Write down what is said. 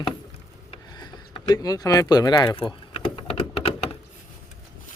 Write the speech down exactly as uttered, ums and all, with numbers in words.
เฮ้ยมันทำไมเปิดไม่ได้ล่ะโฟ?